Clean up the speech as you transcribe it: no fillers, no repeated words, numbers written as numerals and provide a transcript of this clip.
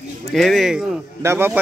ఏది డబ్బా?